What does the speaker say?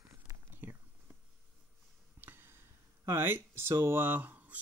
Here. All right, so.